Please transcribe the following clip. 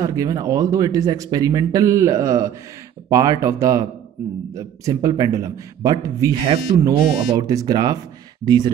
Are given, although it is experimental part of the simple pendulum, but we have to know about this graph, these.